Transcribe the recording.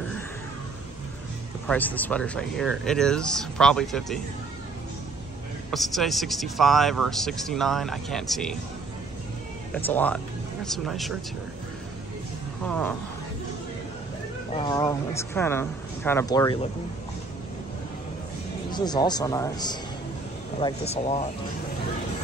The price of the sweaters right here. It is probably 50. What's it say? 65 or 69? I can't see. That's a lot. I got some nice shirts here. Huh. It's kind of blurry looking. This is also nice. I like this a lot.